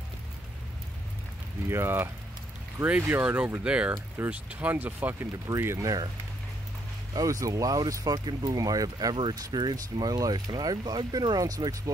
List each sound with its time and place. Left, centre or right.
1.7 s speech: right
3.6 s speech: centre
5.6 s speech: right
7.2 s speech: right